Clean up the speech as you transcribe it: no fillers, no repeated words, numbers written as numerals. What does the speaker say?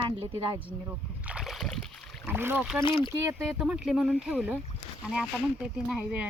आणले ती दाजींनी रोप आणि लोक नेमकी येतो येतो म्हटली म्हणून ठेवलं आणि आता म्हणते ती नाही वेळ.